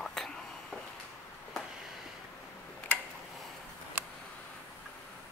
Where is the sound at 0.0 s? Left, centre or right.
Centre.